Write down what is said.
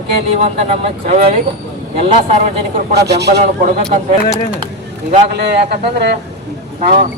ಈ ಒಂದು ನಮ್ಮ ಚಳವಳಿಗೆ ಎಲ್ಲಾ ಸಾರ್ವಜನಿಕರು ಕೂಡ ಬೆಂಬಲವನ್ನು ಕೊಡ್ಬೇಕಂತ ಹೇಳಿ ಈಗಾಗಲೇ, ಯಾಕಂತಂದ್ರೆ ನಾವು.